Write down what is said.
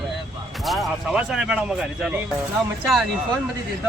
ಆ ಸವಾಸನೆ ಬೇಡ ಮಗ, ನಿಜ. ನಾವು ಮಚ್ಚ, ನೀನ್ ಫೋನ್ ಬಂದಿದ್ದು.